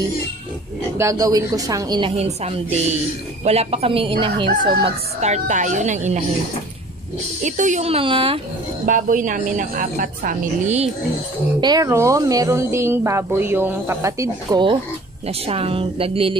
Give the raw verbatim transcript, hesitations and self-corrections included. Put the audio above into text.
Gagawin ko siyang inahin someday. Wala pa kaming inahin, so mag-start tayo ng inahin. Ito yung mga baboy namin ng apat family. Pero meron ding baboy yung kapatid ko na siyang naglili.